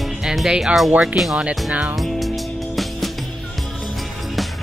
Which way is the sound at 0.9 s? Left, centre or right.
Right.